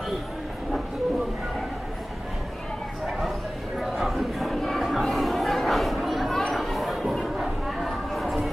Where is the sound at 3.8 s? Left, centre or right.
Centre.